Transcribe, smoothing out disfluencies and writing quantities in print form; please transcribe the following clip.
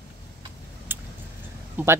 4